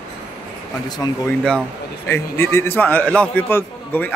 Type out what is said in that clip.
Oh, this one going down. Hey, this one, a lot of people going.